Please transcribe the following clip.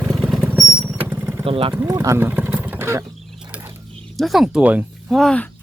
ต้นรักนู้นอันนึง ได้สองตัวเองว้า